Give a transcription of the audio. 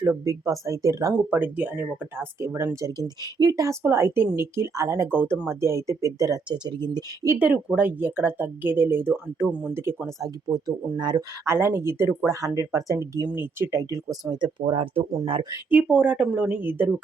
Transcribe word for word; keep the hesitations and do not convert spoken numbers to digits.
లో big boss అయితే రంగు పడిద్ది అని ఒక టాస్క్ ఇవ్వడం జరిగింది. ఈ టాస్క్లో అయితే నిఖిల్ అలానే గౌతమ్ మధ్య అయితే పెద్ద రచ్చ జరిగింది. ఇద్దరు కూడా ఎక్కడ తగ్గేదే లేదు అంటూ ముందుకి కొనసాగిపోతూ ఉన్నారు. అలానే ఇద్దరు కూడా హండ్రెడ్ పర్సెంట్ గేమ్ని ఇచ్చి టైటిల్ కోసం అయితే పోరాడుతూ ఉన్నారు. ఈ పోరాటంలోని ఇద్దరు.